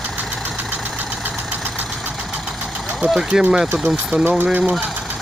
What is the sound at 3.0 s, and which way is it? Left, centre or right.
Speech, centre.